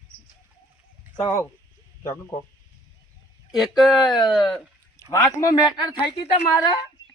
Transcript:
સાવ ક્યાં કહો. એક વાતમાં મેટર થઈ હતી તમારે.